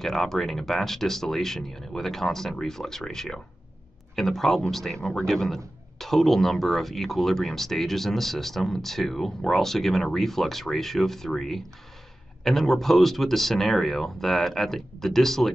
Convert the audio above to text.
At operating a batch distillation unit with a constant reflux ratio. In the problem statement, we're given the total number of equilibrium stages in the system, 2. We're also given a reflux ratio of 3. And then we're posed with the scenario that at the distillate